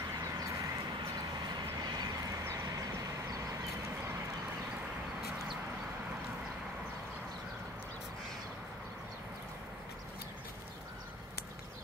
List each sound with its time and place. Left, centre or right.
0.1 s vehicle: right
1.5 s vehicle: right